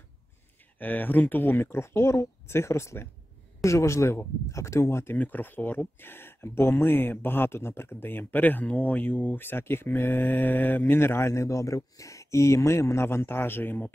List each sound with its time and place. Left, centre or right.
0.7 s speech: left
5.1 s speech: left